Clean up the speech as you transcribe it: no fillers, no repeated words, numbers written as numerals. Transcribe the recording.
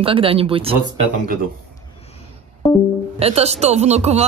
Когда-нибудь. В 25-м году. Это что, внук?